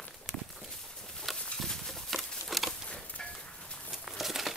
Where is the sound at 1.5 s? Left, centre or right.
Centre.